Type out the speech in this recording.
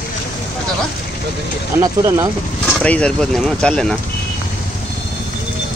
అన్న చూడన్నా, ఫ్రై సరిపోతుందేమో, చాలేనా?